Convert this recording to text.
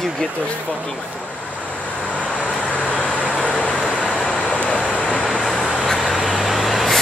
You get those fucking.